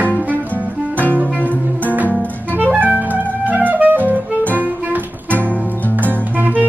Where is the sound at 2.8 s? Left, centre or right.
Right.